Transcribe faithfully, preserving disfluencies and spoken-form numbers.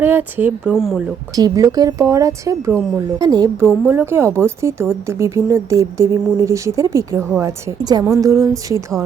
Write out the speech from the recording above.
আছে ব্রহ্মলোক। শিবলোকের পর আছে ব্রহ্মলোক। এখানে ব্রহ্মলোকে অবস্থিত বিভিন্ন দেবদেবী মুনি ঋষিদের বিগ্রহ আছে, যেমন ধরুন শ্রীধর।